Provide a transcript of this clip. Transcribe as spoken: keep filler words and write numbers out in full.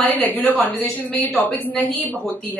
हमारे regular conversation में ये टॉपिक्स नहीं होती है।